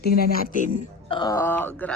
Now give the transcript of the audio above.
Tingnan natin. Oh, grabe.